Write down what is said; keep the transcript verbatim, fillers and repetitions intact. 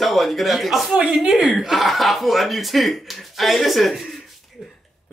That one, you're gonna have to. I thought you knew. I thought I knew too. Hey, listen.